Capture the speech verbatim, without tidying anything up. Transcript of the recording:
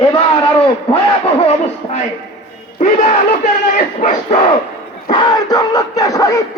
এবার আরো ভয়াবহ অবস্থায় দিবালোকের ন্যায় স্পষ্ট চারজন লোককে শহীদ।